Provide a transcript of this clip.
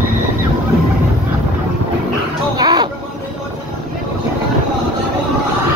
Ah!